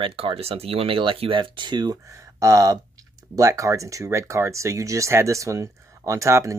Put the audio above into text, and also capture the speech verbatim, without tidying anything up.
Red card or something. You wanna make it like you have two uh, black cards and two red cards. So you just had this one on top, and then